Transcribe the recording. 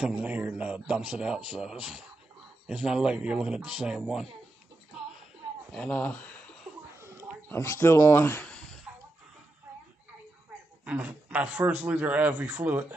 Comes in here and dumps it out, so it's not like you're looking at the same one. And I'm still on my first liter of Avifluid.